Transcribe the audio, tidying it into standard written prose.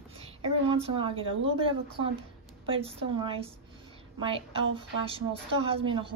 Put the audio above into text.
Every once in a while I get a little bit of a clump, but it's still nice. My e.l.f. Lash and Roll still has me in a whole.